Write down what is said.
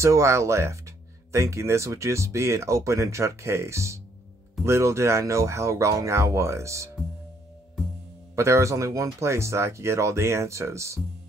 So I left, thinking this would just be an open and shut case. Little did I know how wrong I was. But there was only one place that I could get all the answers.